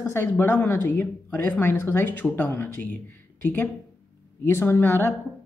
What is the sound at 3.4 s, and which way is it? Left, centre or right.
A woman's voice, left.